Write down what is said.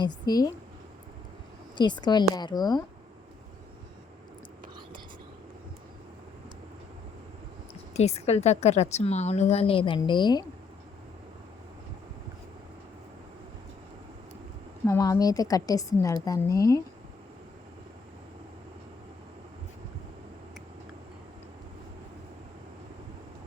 అనేసి తీసుకువెళ్ళారు. తీసుకెళ్తే అక్కడ రచ్చ మామూలుగా లేదండి. మా మామయ్య అయితే కట్టేస్తున్నారు దాన్ని.